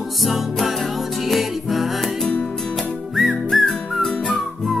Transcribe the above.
O som para onde ele vai.